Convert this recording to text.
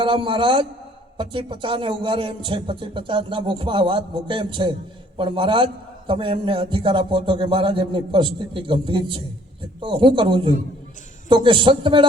મહારાજ 25-50ને ઉગારે એમ છે, 25-50ના મુખમાં વાત મૂકે એમ છે, પણ મહારાજ તમે એમને અધિકાર આપો. તો કે મહારાજ એમની પરિસ્થિતિ ગંભીર છે, તો શું કરવું જોઈએ? તો કે સંત મેળા.